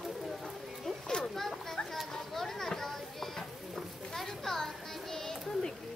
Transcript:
やっぱ私は登るの上手。猿と同じ。なんで。